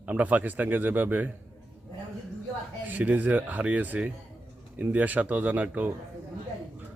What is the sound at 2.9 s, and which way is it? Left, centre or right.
Speech, centre.